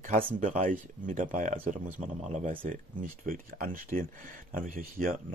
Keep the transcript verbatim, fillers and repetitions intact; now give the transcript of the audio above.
Kassenbereich mit dabei, also da muss man normalerweise nicht wirklich anstehen. Dann habe ich euch hier